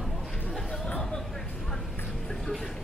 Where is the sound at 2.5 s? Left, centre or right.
Centre.